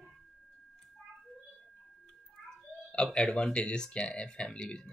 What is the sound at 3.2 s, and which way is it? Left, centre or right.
Speech, centre.